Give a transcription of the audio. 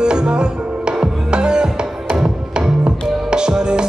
Shawty.